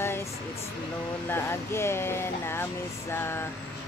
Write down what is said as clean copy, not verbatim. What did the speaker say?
Guys, it's Lola again. Naa mi sa